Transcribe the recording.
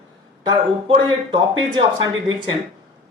তার উপরে যে টপে যে অপশানটি দেখছেন,